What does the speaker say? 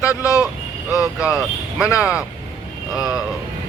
గతంలో మన.